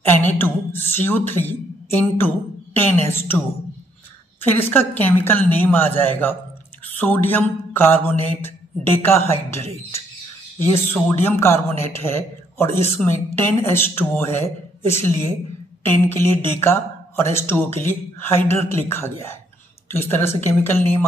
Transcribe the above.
Na2CO3 into 10H2O। फिर इसका chemical name आ जाएगा sodium carbonate decahydrate. ये सोडियम कार्बोनेट है और इसमें 10H2O है, इसलिए 10 के लिए डेका और H2O के लिए हाइड्रेट लिखा गया है। तो इस तरह से केमिकल नेम।